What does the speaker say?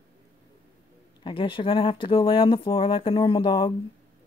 I guess you're gonna have to go lay on the floor like a normal dog.